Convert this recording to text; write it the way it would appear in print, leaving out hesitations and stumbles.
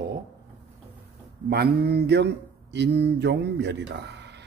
만경인종멸이라.